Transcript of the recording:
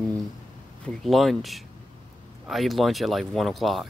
Lunch, I eat lunch at like 1 o'clock.